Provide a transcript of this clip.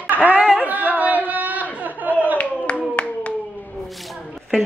Eso.